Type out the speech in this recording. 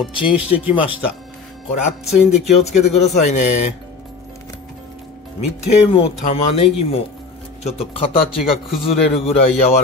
チンしてきました。これ熱いんで気をつけてくださいね。見ても玉ねぎもちょっと形が崩れるぐらい柔ら